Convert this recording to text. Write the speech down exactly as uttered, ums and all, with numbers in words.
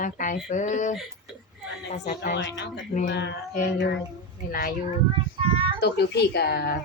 ขายเฝอ ภาษาไทย แม่นแพงอยู่ได้หลายอยู่ ตกอยู่พี้ก็